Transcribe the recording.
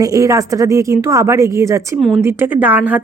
এই রাস্তাটা দিয়ে কিন্তু আবার এগিয়ে যাচ্ছি। মন্দিরটাকে ডান হাত।